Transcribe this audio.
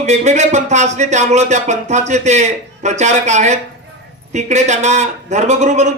वेगवेगळे पंथ असले त्यामुळे त्या पंथाचे ते प्रचारक आहेत. तिकडे त्यांना धर्मगुरू म्हणून.